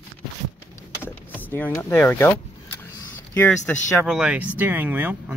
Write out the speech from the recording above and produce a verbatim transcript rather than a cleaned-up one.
Steering up, there we go. Here's the Chevrolet steering wheel.